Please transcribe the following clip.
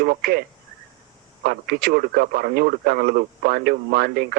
ഒക്കെ പഠിപ്പിച്ചു കൊടുക്കുക, പറഞ്ഞു കൊടുക്കുക എന്നുള്ളത് ഉപ്പാന്റെ ഉമ്മാന്റെയും.